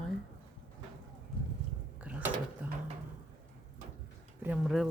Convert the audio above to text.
Красота. Прям.